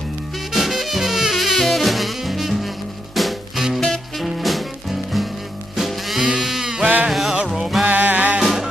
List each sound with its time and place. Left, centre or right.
0.5 s music: centre
6.2 s sheep: centre
7.1 s music: centre
7.8 s music: right
8.4 s music: centre